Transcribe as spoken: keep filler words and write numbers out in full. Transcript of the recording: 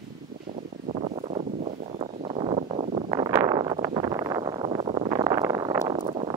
(no speech)